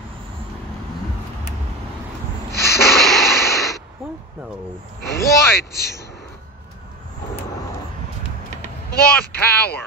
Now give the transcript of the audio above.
What? No. What? Lost power.